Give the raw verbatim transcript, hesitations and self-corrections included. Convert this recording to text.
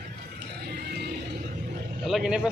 ಎಲ್ಲ کنے؟